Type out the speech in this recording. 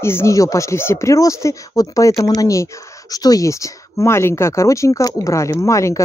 Из нее пошли все приросты. Вот поэтому на ней что есть? Маленькая, коротенькая убрали. Маленькая.